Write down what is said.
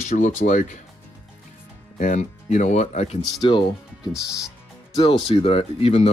Looks like. And you know what? You can still see that even though